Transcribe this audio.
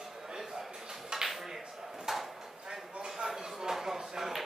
Brilliant.